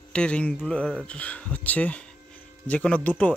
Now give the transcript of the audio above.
Ring blower হচ্ছে যে কোনো দুটো।